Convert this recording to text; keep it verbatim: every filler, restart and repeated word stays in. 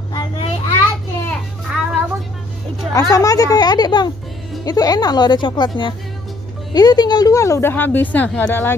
Pakai aja. Itu ah, sama aja kayak adik, Bang. Itu enak loh, ada coklatnya. Itu tinggal dua loh, udah habis nah, nggak ada lagi.